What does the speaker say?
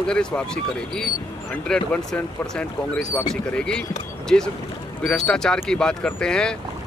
कांग्रेस वापसी करेगी, 101% कांग्रेस वापसी करेगी। जिस भ्रष्टाचार की बात करते हैं,